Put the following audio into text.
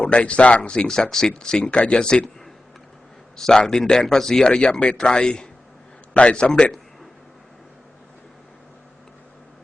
ได้สร้างสิ่งศักดิ์สิทธิ์สิ่งกายสิทธิ์ สร้างดินแดนพระศรีอริยเมตไตร ได้สำเร็จ